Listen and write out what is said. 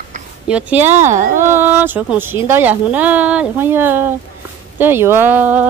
Vừa thia, ô số không xin đâu giờ nó, giờ không giờ tôi vừa.